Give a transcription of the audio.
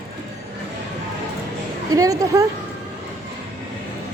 İleri doğru. Ha.